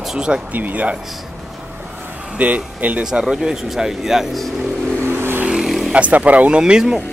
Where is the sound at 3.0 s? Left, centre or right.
Centre.